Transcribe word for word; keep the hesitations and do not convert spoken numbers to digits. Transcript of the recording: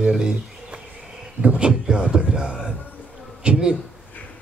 Dubčeka a tak dále. Čili